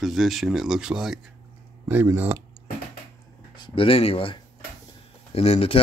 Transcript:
Position, it looks like. Maybe not. But anyway, and then the